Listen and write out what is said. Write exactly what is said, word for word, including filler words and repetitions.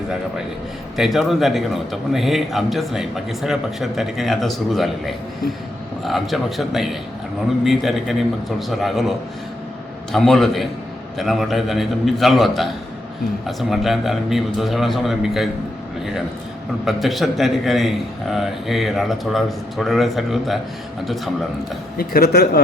जागा पाहिजे, त्याच्यावरून त्या ठिकाणी होतं. पण हे आमच्याच नाही, बाकी सगळ्या पक्षात त्या ठिकाणी आता सुरू झालेलं आहे, आमच्या पक्षात नाही आहे. आणि म्हणून मी त्या ठिकाणी मग थोडंसं रागवलो, थांबवलं ते. त्यांना म्हटलं नाही तर मी चाललो आता असं म्हटल्यानंतर, आणि मी उद्धव साहेबांसमोर मी काही हे करणार, पण प्रत्यक्षात त्या ठिकाणी हे राडा थोडा थोड्या वेळासाठी होता आणि तो थांबला नंतर. नाही, खरं तर.